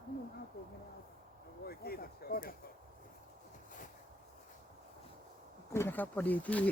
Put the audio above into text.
Minun auto menee auto. No voi, kiitoksia. กูนะครับ พอดีที่